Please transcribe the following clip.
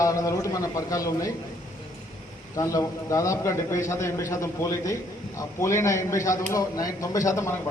600 ఓట్లు మన పరకాల్లో ఉన్నాయి. దానిలో దాదాపుగా 70% 80% పోలైతాయి. ఆ పోలైన 80%లో 90% మనకు.